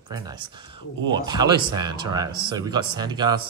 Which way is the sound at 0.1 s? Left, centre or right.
Centre.